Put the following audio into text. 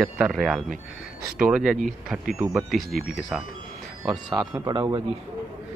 75 रियाल में। स्टोरेज है जी 32 32 GB के साथ। और साथ में पड़ा हुआ जी।